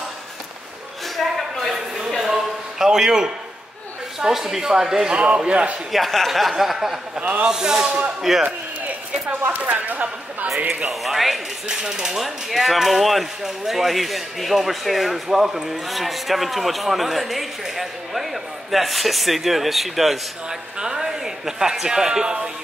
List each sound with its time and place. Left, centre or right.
1.1 s a sound: centre
4.3 s speech: centre
5.1 s a man's voice: right
5.9 s speech: centre
7.2 s a man's voice: right
7.4 s speech: centre
9.5 s speech: right
10.9 s speech: centre
20.4 s a man's voice: centre